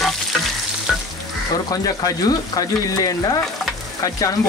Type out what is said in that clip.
ஒரு கொஞ்சம் கஜு, கஜு இல்லைன்னா கச்சானும்.